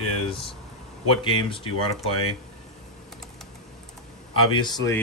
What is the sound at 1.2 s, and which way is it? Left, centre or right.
Speech, centre.